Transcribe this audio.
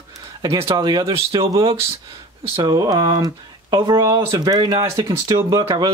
against all the other steelbooks. So overall, it's a very nice looking steelbook. I really